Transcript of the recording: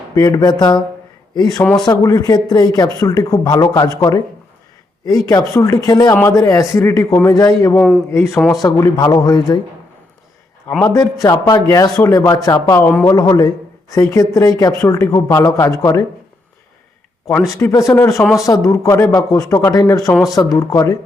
পেট ব্যথা, এই সমস্যাগুলির ক্ষেত্রে এই ক্যাপসুলটি খুব ভালো কাজ করে। এই ক্যাপসুলটি খেলে আমাদের অ্যাসিডিটি কমে যায় এবং এই সমস্যাগুলি ভালো হয়ে যায়। আমাদের চাপা গ্যাস হলে বা চাপা অম্বল হলে সেই ক্ষেত্রে এই ক্যাপসুলটি খুব ভালো কাজ করে। কনস্টিপেশনের সমস্যা দূর করে বা কোষ্ঠকাঠিন্যের সমস্যা দূর করে।